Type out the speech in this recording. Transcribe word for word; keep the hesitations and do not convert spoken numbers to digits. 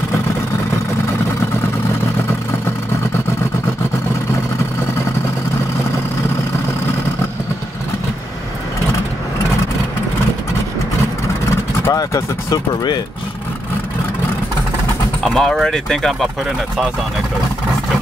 It's probably because it's super rich. I'm already thinking about putting a toss on it because it's too